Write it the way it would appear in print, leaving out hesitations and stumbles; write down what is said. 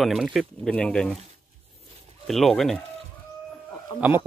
ต้นนี้มันคือเป็นยังไงนี่ เป็นโรคกันนี่ เอามา